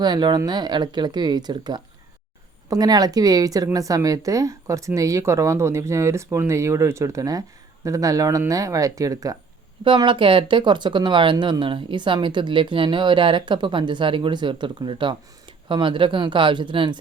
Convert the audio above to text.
നല്ലോണം ഒന്ന് ഇളക്കി ഇളക്കി വേവിച്ചെടുക്കുക. അപ്പോൾ ഇങ്ങനെ ഇളക്കി വേവിച്ചെടുക്കുന്ന സമയത്ത് കുറച്ച് നെയ്യ് കുറവാന്ന് തോന്നി. അപ്പോൾ ഞാൻ ഒരു സ്പൂൺ നെയ്യ് കൂടെ ഒഴിച്ചു കൊടുത്തണേ. എന്നിട്ട് നല്ലോണം ഒന്ന് വഴറ്റിയെടുക്കുക. ഇപ്പോൾ നമ്മളെ ക്യാരറ്റ് കുറച്ചൊക്കെ ഒന്ന് വഴന്ന് വന്നാണ്. ഈ സമയത്ത് ഇതിലേക്ക് ഞാൻ ഒരു അര കപ്പ് പഞ്ചസാരയും കൂടി ചേർത്ത് കൊടുക്കുന്നുണ്ട് കേട്ടോ. അപ്പോൾ മധുരമൊക്കെ നിങ്ങൾക്ക് ആവശ്യത്തിനനുസരിച്ച്.